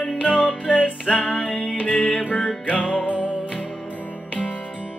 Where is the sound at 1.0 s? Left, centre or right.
Left.